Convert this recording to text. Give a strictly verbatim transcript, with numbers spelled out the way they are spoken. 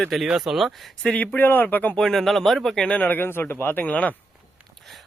தெளிவாக சொல்லலாம். சரி, இப்படியெல்லாம் ஒரு பக்கம் போயின்னு இருந்தாலும் மறுபக்கம் என்ன நடக்குதுன்னு சொல்லிட்டு பார்த்தீங்களா.